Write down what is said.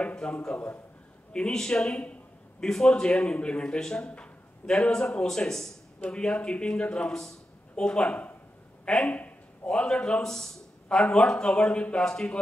Drum cover. Initially, before JM implementation, there was a process that we are keeping the drums open and all the drums are not covered with plastic or